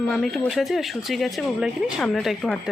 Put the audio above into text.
আমি একটু বসে আছি, আর সূচি গেছে বুবলাইকে নিয়ে সামনেটা একটু হাঁটতে।